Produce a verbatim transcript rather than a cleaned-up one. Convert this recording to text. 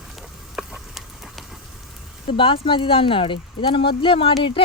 ಇದು ಬಾಸ್ಮತಿದ ಅನ್ನ ನೋಡಿ, ಇದನ್ನು ಮೊದಲೇ ಮಾಡಿ ಇಟ್ಟರೆ.